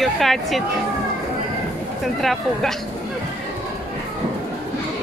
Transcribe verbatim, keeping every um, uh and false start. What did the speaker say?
Катит центрофуга.